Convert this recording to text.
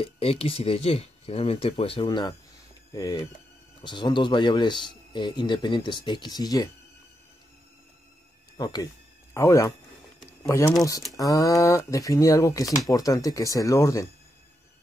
X y de Y. Generalmente puede ser una, o sea, son dos variables independientes, X y Y. Ok, ahora vayamos a definir algo que es importante, que es el orden.